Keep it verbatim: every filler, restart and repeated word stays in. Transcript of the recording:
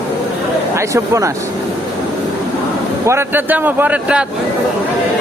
I সর্বনাশ, পরেরটা যাবো, পরেরটা।